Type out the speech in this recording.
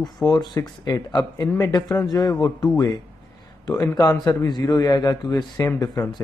4 6 8। अब इनमें डिफरेंस जो है वो 2 है, तो इनका आंसर भी 0 ही आएगा क्योंकि सेम डिफरेंस है।